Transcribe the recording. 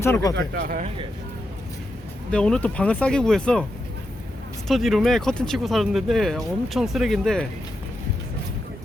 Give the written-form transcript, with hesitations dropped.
괜찮을 것 같아. 근데 오늘 또 방을 싸게 구했어. 스터디룸에 커튼 치고 사는데 엄청 쓰레기인데.